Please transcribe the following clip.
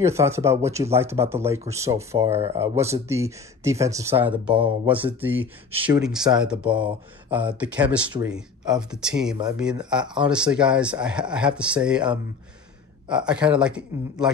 Your thoughts about what you liked about the Lakers so far. Was it the defensive side of the ball? Was it the shooting side of the ball? The chemistry of the team? I mean, honestly, guys, I have to say, I kind of like